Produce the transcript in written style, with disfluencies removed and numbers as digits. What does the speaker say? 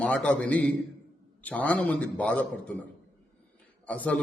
మాట విని చాలా మంది బాధపడుతున్నారు. అసలు.